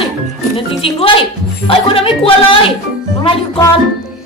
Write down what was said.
นั่นจริงๆด้วยเอ้ยคนนั้นไม่กลัวเลยน้องนายหยุดก่อน